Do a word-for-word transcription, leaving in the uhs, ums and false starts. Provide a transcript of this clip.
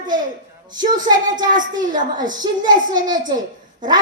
शिवसेनेचे असतील, शिंदे सेनेचे.